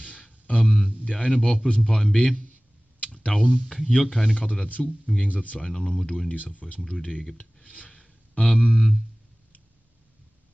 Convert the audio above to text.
Der eine braucht bloß ein paar MB. Darum hier keine Karte dazu, im Gegensatz zu allen anderen Modulen, die es auf voicemodul.de gibt.